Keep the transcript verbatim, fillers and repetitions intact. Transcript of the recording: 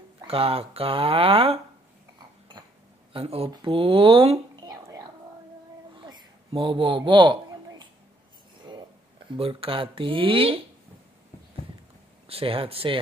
Kakak dan Opung mau bobo. Berkati, sehat-sehat.